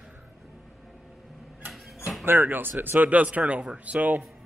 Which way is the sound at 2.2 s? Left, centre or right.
Right.